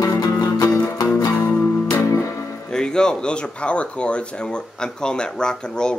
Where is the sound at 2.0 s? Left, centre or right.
Left.